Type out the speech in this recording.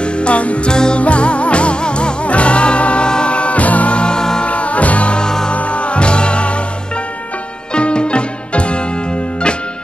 Until I.